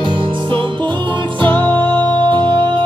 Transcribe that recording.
Są pójco.